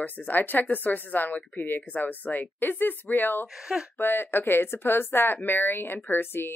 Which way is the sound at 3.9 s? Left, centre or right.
Left.